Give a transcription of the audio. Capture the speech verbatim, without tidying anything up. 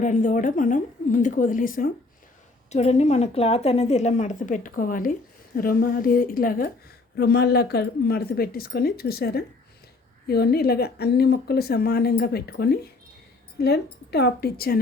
అనేది కూడా మనం ముందుకు వదిలేసాం. చూడండి, మన క్లాత్ అనేది ఇలా మడత పెట్టుకోవాలి. రుమాలి ఇలాగా రుమాల్లా మడత పెట్టేసుకొని చూసారా, ఇవన్నీ ఇలాగ అన్ని ముక్కలు సమానంగా పెట్టుకొని ఇలా టాప్ ఇచ్చాను.